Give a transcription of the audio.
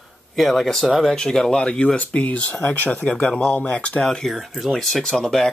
Yeah, like I said, I've actually got a lot of USBs. Actually, I think I've got them all maxed out here. There's only 6 on the back.